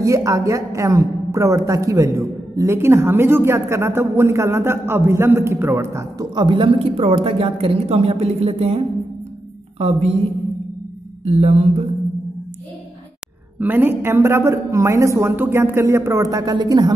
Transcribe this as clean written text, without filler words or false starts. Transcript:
ये आ गया m प्रवणता की वैल्यू, लेकिन हमें जो ज्ञात करना था वो निकालना था अभिलंब की प्रवणता। तो अभिलंब की प्रवणता ज्ञात करेंगे तो हम यहाँ पे लिख लेते हैं अभिलंब। मैंने m बराबर -1 तो ज्ञात कर लिया प्रवणता का, लेकिन हम।